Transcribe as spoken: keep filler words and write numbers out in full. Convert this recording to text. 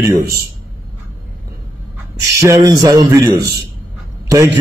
Videos, sharing Zion videos. Thank you.